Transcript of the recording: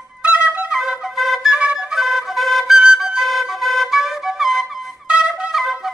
(no speech)